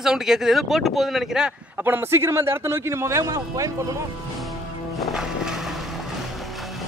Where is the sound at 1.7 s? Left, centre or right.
Right.